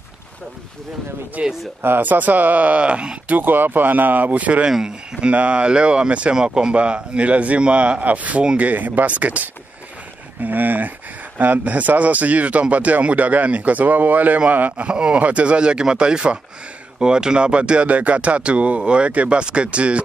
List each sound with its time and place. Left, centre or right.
1.4 s speech: right
1.8 s speech: right
3.3 s speech: right
4.6 s speech: centre
5.3 s speech: right
10.4 s a sound: right
11.3 s speech: right
14.9 s speech: right